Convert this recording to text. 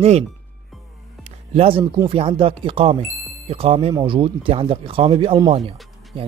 اثنين، لازم يكون في عندك إقامة، إقامة موجود، أنت عندك إقامة بألمانيا. يعني.